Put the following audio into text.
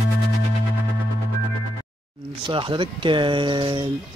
حضرتك.